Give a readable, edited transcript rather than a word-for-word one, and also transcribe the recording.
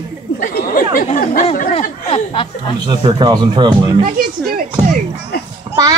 I'm just up here causing trouble, Emmy. I get to do it too. Bye.